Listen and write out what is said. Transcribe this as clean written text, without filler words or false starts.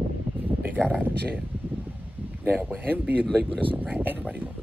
They got out of jail. Now, with him being labeled as a rat, anybody know what